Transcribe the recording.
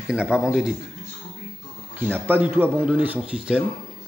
Qui n'a pas abandonné, qui n'a pas du tout abandonné son système.